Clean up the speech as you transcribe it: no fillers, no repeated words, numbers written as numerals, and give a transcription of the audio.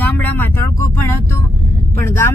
ગામડામાં તડકો પણ હતો, પણ ગામ.